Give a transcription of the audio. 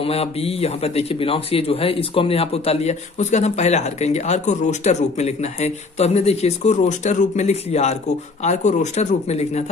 B यहाँ पर देखिए बिलोंग्स ये जो है इसको हमने यहाँ पर उतार लिया। उसके बाद हम पहला आर करेंगे, आर को रोस्टर रूप में लिखना है, तो हमने देखिए इसको रोस्टर रूप में लिख लिया, आर को रोस्टर रूप में लिखना था।